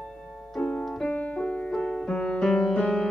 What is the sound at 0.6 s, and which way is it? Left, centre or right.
Music, left.